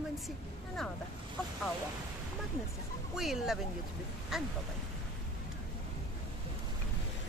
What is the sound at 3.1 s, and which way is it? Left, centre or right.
Speech, centre.